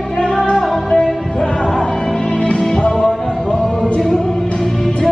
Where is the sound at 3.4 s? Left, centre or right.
Left.